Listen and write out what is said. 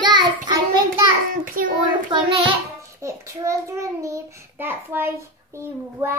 Guys, I think that's all from it. If children need, that's why we wear.